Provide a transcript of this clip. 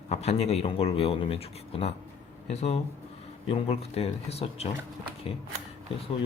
아, 반예가 이런 걸 외워놓으면 좋겠구나 해서 이런 걸 그때 했었죠. 이렇게. 그래서.